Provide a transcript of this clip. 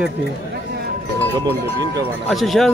गाब्बन। अच्छा।